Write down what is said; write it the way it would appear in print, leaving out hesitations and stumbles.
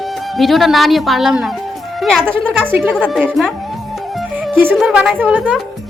ভিডিওটা না নিয়ে পারলাম না। তুমি এত সুন্দর কাজ শিখলে কোথা থেকে না? কি সুন্দর বানাইছে বলো তো।